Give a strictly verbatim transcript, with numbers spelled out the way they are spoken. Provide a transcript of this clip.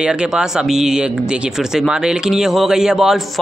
के पास। अभी ये देखिए फिर से मार रही है, लेकिन ये हो गई है बॉल।